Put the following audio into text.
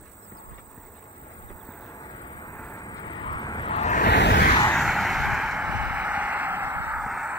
(no speech)